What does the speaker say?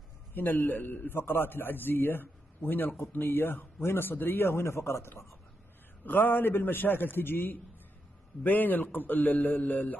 هنا الفقرات العجزية، وهنا القطنية، وهنا الصدرية، وهنا فقرات الرقبة. غالب المشاكل تجي بين.